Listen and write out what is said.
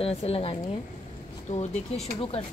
तरह से लगानी है। तो देखिए शुरू करते।